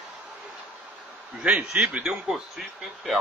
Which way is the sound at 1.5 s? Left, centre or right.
Right.